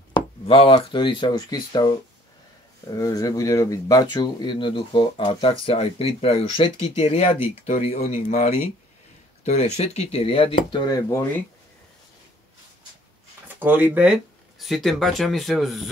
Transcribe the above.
Valach, ktorý sa už chystal, že bude robiť baču jednoducho, a tak sa aj pripravil všetky tie riady, ktoré oni mali, ktoré boli v kolibe, si ten bača myslel.